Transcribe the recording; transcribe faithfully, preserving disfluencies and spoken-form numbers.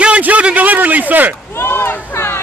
Killing children deliberately, sir.